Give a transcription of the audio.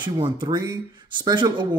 She won 3 special awards.